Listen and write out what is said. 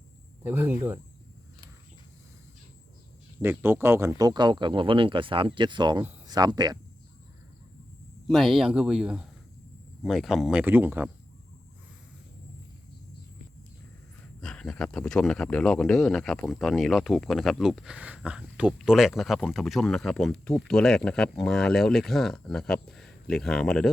แต่เบิ่งโดด เด็กโตเก่าขันโตเก่ากับงวดวันหนึ่งกับ372 38 ไม่อิหยังคือบ่อยู่ ไม่คำไม่พยุงครับ นะครับท่านผู้ชมนะครับเดี๋ยวรอกันเด้อนะครับผมตอนนี้รอทูบก่อนนะครับรูป ทูบตัวแรกนะครับ ผมท่านผู้ชมนะครับ ผมทูบตัวแรกนะครับ มาแล้วเลข5นะครับเลข5มาแล้วเด้อ